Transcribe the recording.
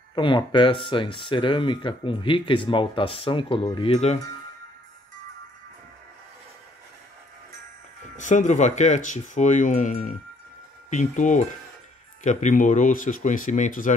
É uma peça em cerâmica com rica esmaltação colorida. Sandro Vacchetti foi um pintor que aprimorou seus conhecimentos